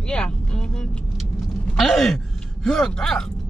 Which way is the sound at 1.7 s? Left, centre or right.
Centre.